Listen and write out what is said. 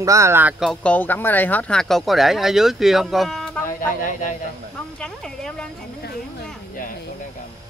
Đó là cô cắm ở đây hết ha, cô có để ở dưới kia không cô? Đây. Bông trắng này đeo lên thầy Minh Thiện nha. Dạ, cô đang cầm.